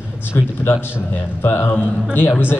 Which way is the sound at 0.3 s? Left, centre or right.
Left.